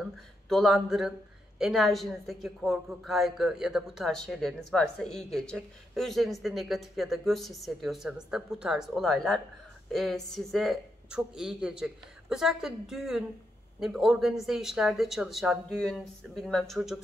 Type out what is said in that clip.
Dolandırın. Enerjinizdeki korku, kaygı ya da bu tarz şeyleriniz varsa iyi gelecek. Ve üzerinizde negatif ya da göz hissediyorsanız da bu tarz olaylar size çok iyi gelecek. Özellikle düğün, organize işlerde çalışan, düğün, bilmem çocuk.